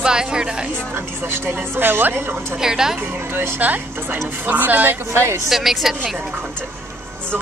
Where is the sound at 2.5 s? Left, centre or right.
Centre.